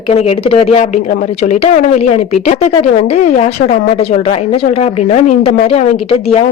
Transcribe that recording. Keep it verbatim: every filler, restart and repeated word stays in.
எனக்கு எடுத்துட்டு வரியா அப்படிங்கிற மாதிரி சொல்லிட்டு அவனை வெளியே அனுப்பிட்டு அத்தைக்காரி வந்து யாஷோட அம்மாட்ட சொல்றா. என்ன சொல்றா அப்படின்னா, நீ இந்த மாதிரி அவன்கிட்ட தியா.